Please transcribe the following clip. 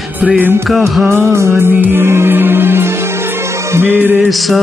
प्रेम कहानी। मेरे।